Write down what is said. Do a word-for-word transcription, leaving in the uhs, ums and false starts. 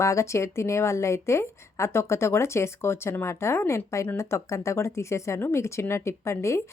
బాగా చే తినే వాళ్ళైతే ఆ తొక్కతో కూడా చేసుకోవచ్చు అనమాట. నేను పైన ఉన్న తొక్కంతా కూడా తీసేసాను. మీకు చిన్న టిప్ అండి.